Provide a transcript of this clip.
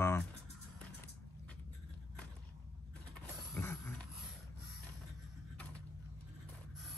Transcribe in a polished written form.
On.